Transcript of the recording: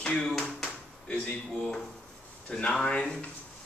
Q is equal to 9.